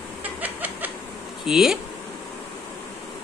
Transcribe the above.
কি?